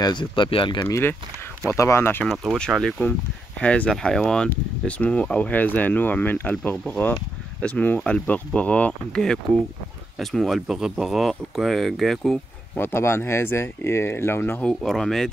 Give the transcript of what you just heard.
هذه الطبيعة الجميلة. وطبعا عشان ما اطولش عليكم، هذا الحيوان اسمه أو هذا نوع من البغبغاء اسمه البغبغاء جاكو، اسمه البغبغاء جاكو. وطبعا هذا لونه رمادي.